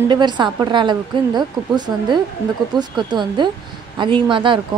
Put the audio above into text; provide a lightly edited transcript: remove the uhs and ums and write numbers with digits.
2 பேர் சாப்பிட்ற அளவுக்கு இந்த குப்பூஸ் கொத்து வந்து அதிகமாக தான் இருக்கும்.